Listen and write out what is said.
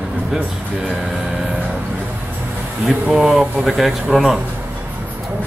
Βεβαίως και λείπω από 16 χρονών.